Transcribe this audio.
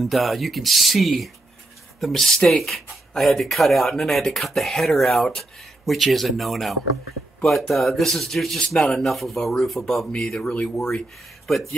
And you can see the mistake I had to cut out, and then I had to cut the header out, which is a no-no. But there's just not enough of a roof above me to really worry. But